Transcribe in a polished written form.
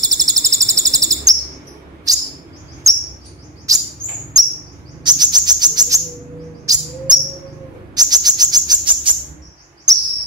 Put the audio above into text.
(no speech)